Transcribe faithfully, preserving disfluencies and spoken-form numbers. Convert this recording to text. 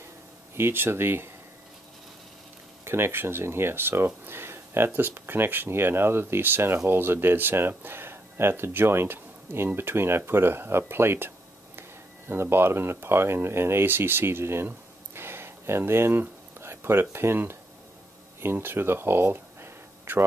Each of the connections in here. So at this connection here, now that these center holes are dead center, at the joint in between I put a, a plate in the bottom and, a part and, and A C C'd it in, and then I put a pin in through the hole,